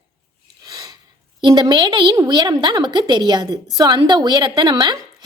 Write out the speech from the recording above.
இந்த மேடையின் உயரம் தான் நமக்கு தெரியாது. ஸோ அந்த உயரத்தை நம்ம